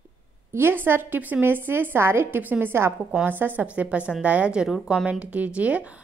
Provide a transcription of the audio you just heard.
ये sir tips में से, सारे टिप्स में से आपको कौन सा सबसे पसंद आया ज़रूर कमेंट कीजिए।